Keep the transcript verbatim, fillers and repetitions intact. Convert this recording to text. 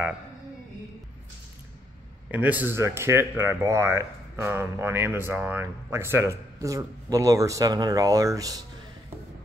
And this is the kit that I bought um, on Amazon. Like I said, this is a little over seven hundred dollars.